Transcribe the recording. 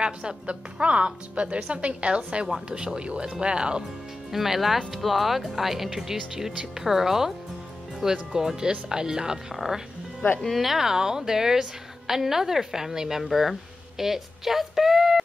Wraps up the prompt, but there's something else I want to show you as well. In my last vlog, I introduced you to Pearl, who is gorgeous. I love her. But now there's another family member. It's Jasper!